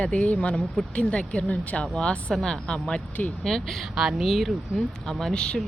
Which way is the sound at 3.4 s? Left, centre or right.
Centre.